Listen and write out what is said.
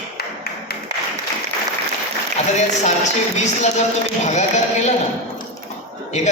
आता त्या 720ला जर तुम्ही भागाकार केला ना, एका